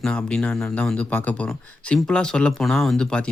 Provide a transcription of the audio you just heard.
அப்படின்னா என்னன்னு தான் வந்து பார்க்க போகிறோம். சிம்பிளாக சொல்லப்போனால் வந்து பார்த்தீங்கன்னா.